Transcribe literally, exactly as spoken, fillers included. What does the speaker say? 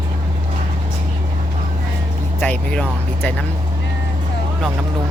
ดีใจไหมพี่น้อง ดีใจน้ำ น้องน้ำนุง